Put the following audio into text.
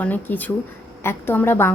অনেক কিছু। এক তো আমরা।